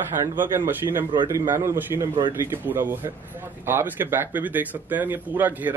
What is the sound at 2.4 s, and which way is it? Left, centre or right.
Speech, right.